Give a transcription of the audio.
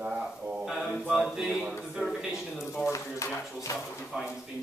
That, or Well, the verification in the laboratory of the actual stuff that we find has been